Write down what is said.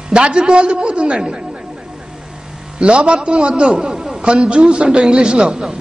దాచుకోవాల్సి పోతుందండి. లోభత్వం వద్దు, కంజూస్ అంటే ఇంగ్లీష్లో.